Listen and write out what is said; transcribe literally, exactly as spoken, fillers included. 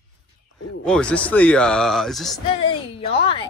Whoa, is this the, uh, is this the yacht?